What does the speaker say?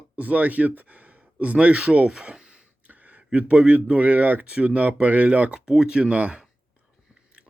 Захід знайшов відповідну реакцію на переляк Путіна.